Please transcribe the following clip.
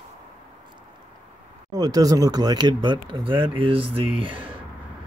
Well, it doesn't look like it, but that is the